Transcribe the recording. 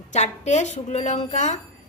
4টে শুকনো লঙ্কা।